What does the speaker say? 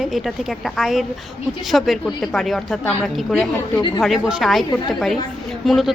এটা থেকে একটা আয়ের উৎস বের করতে পারি, অর্থাৎ আমরা কি করে একটু ঘরে বসে আয় করতে পারি। মূলত।